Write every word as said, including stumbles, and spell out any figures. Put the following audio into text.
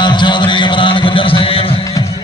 Chaudhary Imran Gujjar Sahib.